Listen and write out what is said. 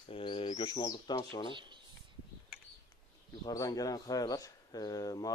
Göçme olduktan sonra yukarıdan gelen kayalar.